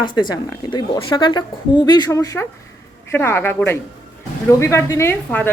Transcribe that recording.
আসতে চান না, কিন্তু এই বর্ষাকালটা খুবই সমস্যা, সেটা আগাগোড়াই। রবিবার দিনে।